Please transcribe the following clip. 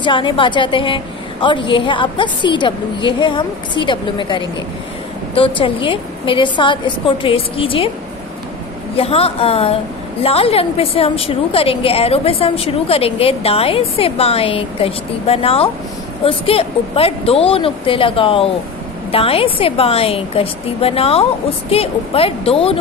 जानिब आ जाते हैं और ये है आपका CW, ये है हम CW में करेंगे। तो चलिए मेरे साथ इसको ट्रेस कीजिए। यहाँ लाल रंग पे से हम शुरू करेंगे, एरो पे से हम शुरू करेंगे। दाएं से बाएं कश्ती बनाओ, उसके ऊपर दो नुक्ते लगाओ। दाएं से बाएं कश्ती बनाओ, उसके ऊपर दो।